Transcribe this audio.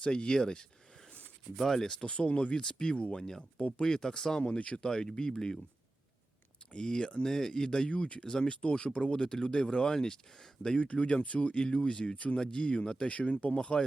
Це єресь. Далі, стосовно відспівування, попи так само не читають Біблію. І дають, замість того, щоб приводити людей в реальність, дають людям цю ілюзію, цю надію на те, що він помахає.